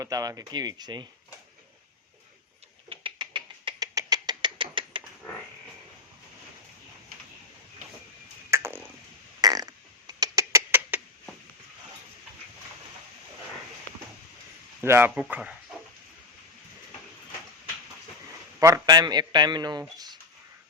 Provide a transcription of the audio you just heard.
બતાવવા કે કેવી છે ઈ. જા ભૂખડ પર ટાઈમ એક ટાઈમનું.